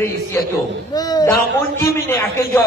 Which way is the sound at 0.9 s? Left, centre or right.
Centre.